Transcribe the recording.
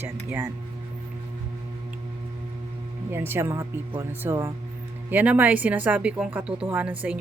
Yan. Yan siya, mga people. So, yan naman ay sinasabi ko ang katotohanan sa inyo.